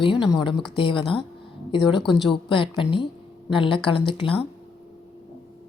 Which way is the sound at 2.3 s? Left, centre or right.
Centre.